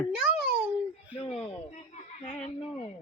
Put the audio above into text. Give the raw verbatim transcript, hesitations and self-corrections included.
No. No. No.